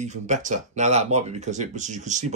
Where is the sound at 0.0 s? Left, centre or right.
Right.